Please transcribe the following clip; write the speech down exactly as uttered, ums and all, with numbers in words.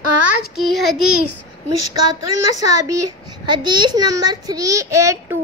आज की हदीस मिशकातुल मसाबीह, हदीस नंबर तीन आठ दो।